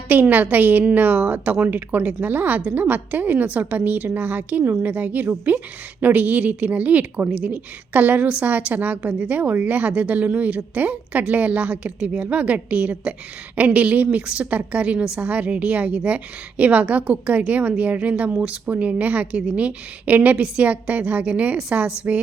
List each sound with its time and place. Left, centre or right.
0.1 s a woman's voice: right